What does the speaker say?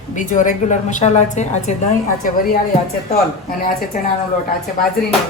બીજો રેગ્યુલર મસાલા છે. આ છે દહીં, આ છે વરિયાળી, આ છે તલ અને આ છે ચણાનો લોટ, આ છે બાજરીનો.